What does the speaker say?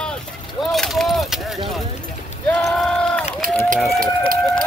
Well fought! Yeah! Fantastic.